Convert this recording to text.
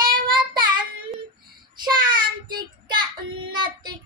वतन, शांति का उन्नति।